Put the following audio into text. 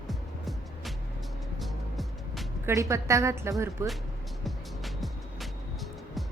कढीपत्ता घातला भरपूर.